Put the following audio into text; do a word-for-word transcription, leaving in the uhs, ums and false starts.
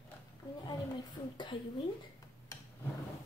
I'm gonna add in my food coloring.